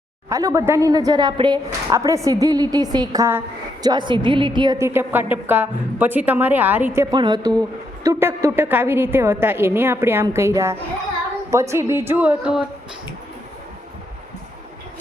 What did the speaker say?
હાલો, બધાની નજર આપણે સીધી લીટી શીખા. જો આ સીધી લીટી હતી ટપકા ટપકા, પછી તમારે આ રીતે પણ હતું, તૂટક તૂટક આવી રીતે હતા, એને આપણે આમ કર્યા. પછી બીજું હતું.